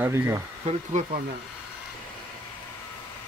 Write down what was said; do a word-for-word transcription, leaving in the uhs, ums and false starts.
Put a clip on that.